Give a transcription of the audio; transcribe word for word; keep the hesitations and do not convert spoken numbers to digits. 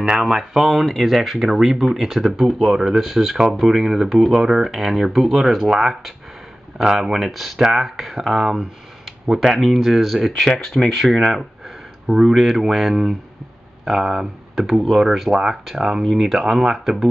Now my phone is actually gonna reboot into the bootloader. This is called booting into the bootloader, and your bootloader is locked uh, when it's stock. Um, what that means is it checks to make sure you're not rooted when uh, the bootloader is locked. Um, you need to unlock the boot.